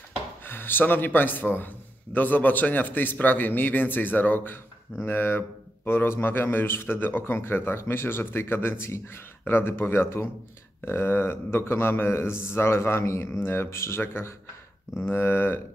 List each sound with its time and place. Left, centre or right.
0.5 s a man's voice: left